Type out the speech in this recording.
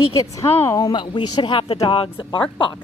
He gets home, we should have the dog's BarkBox.